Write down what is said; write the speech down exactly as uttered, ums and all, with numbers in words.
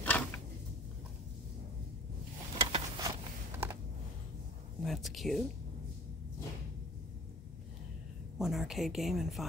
That's cute. One arcade game and five.